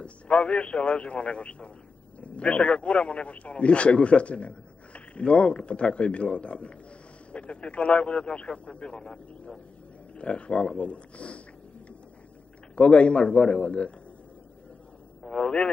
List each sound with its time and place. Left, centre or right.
0.0 s a man's voice: left
12.7 s a man's voice: left
15.2 s a man's voice: left